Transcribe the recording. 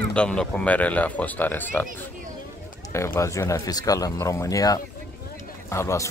Domnul cu merele a fost arestat. Evaziunea fiscală în România a luat.